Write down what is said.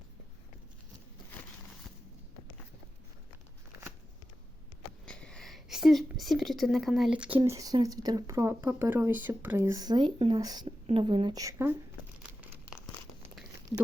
Всім привіт на каналі Кім відео про паперові сюрпризи. У нас новиночка.